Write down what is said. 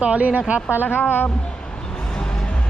Story นะครับ ไปแล้วครับ